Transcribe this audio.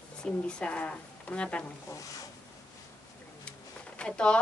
Cindy sa mga tanong ko. Ito,